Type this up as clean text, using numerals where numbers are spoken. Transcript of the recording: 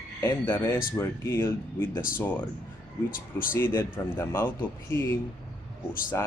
And the rest were killed with the sword, which proceeded from the mouth of him who sat.